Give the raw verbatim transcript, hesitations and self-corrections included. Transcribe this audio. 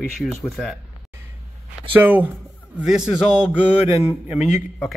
Issues with that. So this is all good, and I mean, you, okay.